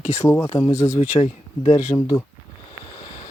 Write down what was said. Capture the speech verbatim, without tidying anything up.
Кисловата ми зазвичай держимо до.